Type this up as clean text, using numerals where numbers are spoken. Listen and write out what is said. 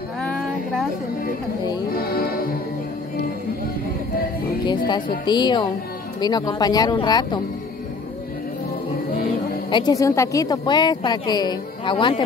Ah, gracias, hija. Sí. Aquí está su tío. Vino a acompañar un rato. Échese un taquito, pues, para que aguante.